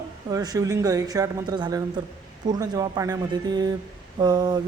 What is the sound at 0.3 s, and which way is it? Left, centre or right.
Speech, centre.